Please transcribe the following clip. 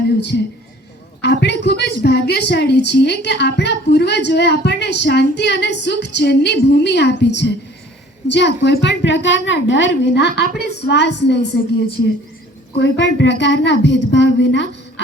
આવ્યું છે. આપણે ખૂબ જ ભાગ્યશાળી છીએ કે આપણા પૂર્વજોએ આપણને શાંતિ અને સુખ ચેનની ભૂમિ આપી છે, જ્યાં કોઈ પણ પ્રકારના ડર વિના આપણે શ્વાસ લઈ શકીએ છીએ, કોઈ પણ પ્રકારના ભેદભાવ વિના.